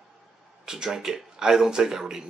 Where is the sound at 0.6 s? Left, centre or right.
Centre.